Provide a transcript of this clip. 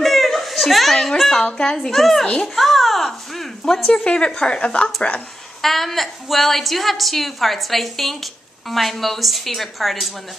She's playing Rusalka, as you can see. What's your favorite part of opera? Well, I do have two parts, but I think my most favorite part is when the